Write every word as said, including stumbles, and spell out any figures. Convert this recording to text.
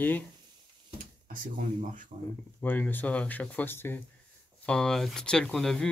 Assez grand les marches quand même. Ouais, mais ça, à chaque fois, c'était. Enfin, toutes celles qu'on a vues.